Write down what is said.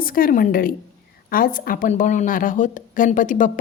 नमस्कार मंडळी, आज आपण बनवणार आहोत गणपती बाप्पा.